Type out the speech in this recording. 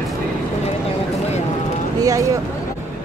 Aku nyari toilet dulu ya. Iya, yuk.